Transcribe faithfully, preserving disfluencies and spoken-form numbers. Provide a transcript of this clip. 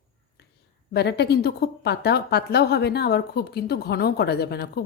ব্যাটারটা কিন্তু খুব পাতা পাতলাও হবে না, আবার খুব কিন্তু ঘনও করা যাবে না, খুব।